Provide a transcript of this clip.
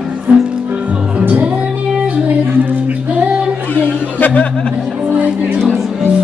10 years with better.